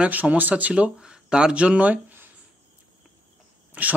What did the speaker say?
সমস্যা ছিল, তার জন্যই।